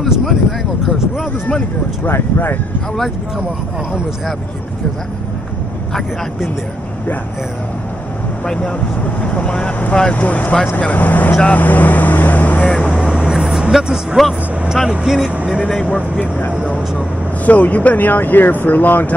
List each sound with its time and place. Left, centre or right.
0.0 s speech: centre
2.0 s speech: left
9.0 s speech: left
10.1 s speech: left
11.4 s vehicle: left
13.0 s vehicle: centre
14.2 s speech: centre
15.0 s speech: centre
15.8 s speech: left